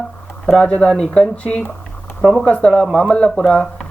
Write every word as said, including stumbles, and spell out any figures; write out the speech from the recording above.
ರಾಜಧಾನಿ ಕಂಚಿ, ಪ್ರಮುಖ ಸ್ಥಳ ಮಾಮಲ್ಲಪುರ.